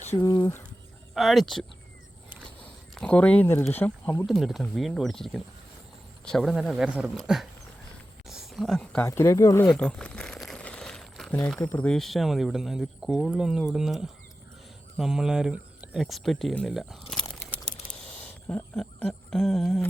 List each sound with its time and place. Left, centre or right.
0.0 s a sound: left
0.3 s speech: centre
1.1 s speech: centre
2.9 s speech: centre
18.4 s speech: centre